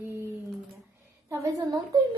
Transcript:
Talvez eu não termine.